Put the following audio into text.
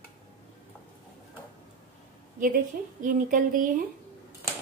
ये देखिए, ये निकल गई है।